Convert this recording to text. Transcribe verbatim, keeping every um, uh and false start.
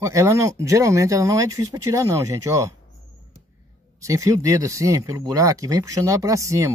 Ela não, geralmente ela não é difícil para tirar não, gente, ó. Você enfia o dedo assim pelo buraco e vem puxando ela para cima.